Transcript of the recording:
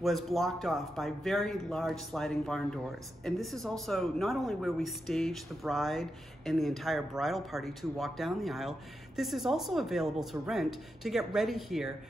Was blocked off by very large sliding barn doors. And this is also not only where we stage the bride and the entire bridal party to walk down the aisle, this is also available to rent to get ready here.